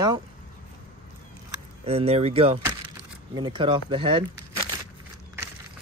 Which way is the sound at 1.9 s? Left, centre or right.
Centre.